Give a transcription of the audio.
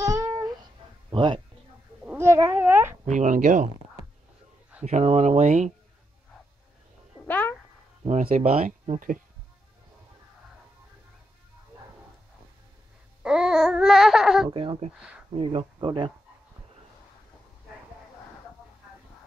What? Where you want to go? You trying to run away? You want to say bye? Okay. Okay. Here you go. Go down.